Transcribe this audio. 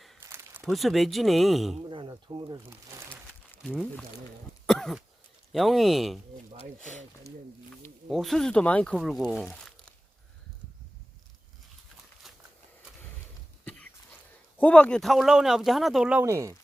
벌써 맺지네. 하나 투물어서 응? 야옹이. 옥수수도 많이 커불고. 호박이 다 올라오네. 아버지 하나 더 올라오네.